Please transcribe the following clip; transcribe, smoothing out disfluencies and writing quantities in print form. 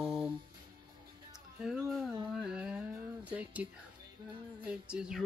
Take it.